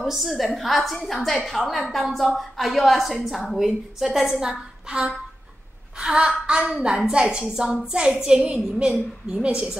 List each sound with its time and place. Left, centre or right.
0.0 s a woman's voice: centre
8.4 s a woman's voice: right